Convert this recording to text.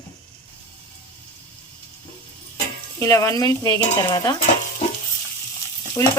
ఇలా 1 మినిట్ వేగిన తర్వాత ఉల్లిపాయ.